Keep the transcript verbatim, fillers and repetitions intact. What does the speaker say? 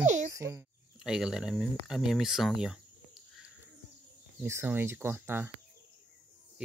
Sim. Aí, galera, a minha missão aqui, ó. Missão aí de cortar.